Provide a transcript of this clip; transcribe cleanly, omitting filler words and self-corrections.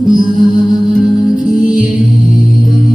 하기에.